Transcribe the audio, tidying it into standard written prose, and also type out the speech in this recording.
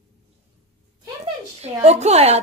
Tembel işte yani. Oku hayatım.